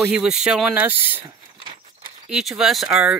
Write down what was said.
He was showing us, each of us, our